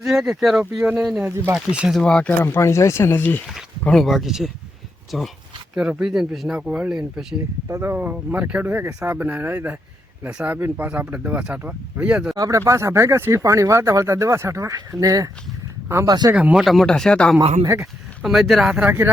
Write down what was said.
હજી કે કેરો પીયો નહીં ને હજી બાકી છે. જો આ કેરામાં પાણી જાય છે ને, હજી ઘણું બાકી છે. જો કેરો પી જાય ને પછી નાકું વાળી લઈને પછી તો મારે ખેડૂ હે કે સા બનાવીને આવી જાય, એટલે સા પીને પાછા આપણે દવા છાંટવા વૈયા જાય. આપણે પાછા ભેગા છીએ પાણી વાળતા વાળતા દવા છાંટવા. અને આંબા છે કે મોટા મોટા છે, તો આમાં આમ હે કે આમ ઇધર હાથ રાખી.